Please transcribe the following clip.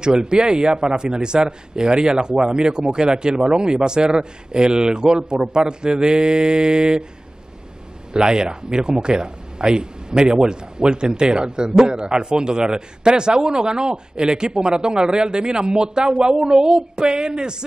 El pie y ya para finalizar llegaría la jugada. Mire cómo queda aquí el balón y va a ser el gol por parte de la Era. Mire cómo queda. Ahí, media vuelta, vuelta entera. Vuelta entera. ¡Bum! Al fondo de la red. 3-1 ganó el equipo Maratón al Real de Minas. Motagua 1, UPNC.